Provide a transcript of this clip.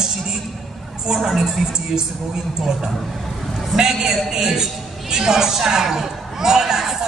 She did 450 years ago in Torda. Megértést, igazságot, vallásszabadságot.